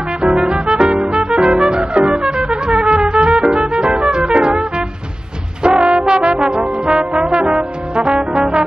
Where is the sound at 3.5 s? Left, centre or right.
Centre.